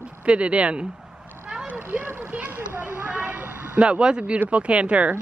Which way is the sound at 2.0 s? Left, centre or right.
Right.